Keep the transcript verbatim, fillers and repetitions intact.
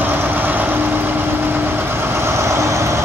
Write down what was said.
(no speech)